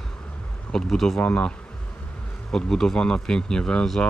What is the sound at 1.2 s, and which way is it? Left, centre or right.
Speech, left.